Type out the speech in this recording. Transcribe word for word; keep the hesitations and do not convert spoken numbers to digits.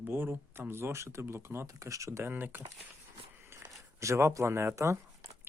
Бору, там зошити, блокнотики, щоденники. Жива планета.